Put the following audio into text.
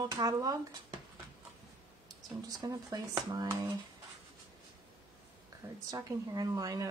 Catalog. So I'm just going to place my cardstock in here and line it.